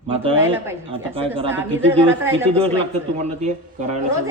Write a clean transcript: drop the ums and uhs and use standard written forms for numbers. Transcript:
मग आता व्हायला पाहिजे. असं आता काय करा, आता किती आम्ही जर घरात राहिलं दिवस किती दिवस लागतात कसं व्हायचं? तुम्हाला ते करायला? रोज.